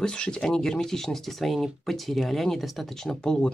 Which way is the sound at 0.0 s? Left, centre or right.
Centre.